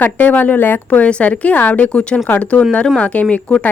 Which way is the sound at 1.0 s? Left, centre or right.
Left.